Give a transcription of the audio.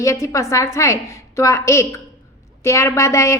અહીંયાથી પસાર થાય તો આ એક, ત્યારબાદ આ.